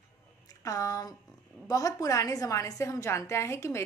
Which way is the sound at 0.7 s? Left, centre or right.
Left.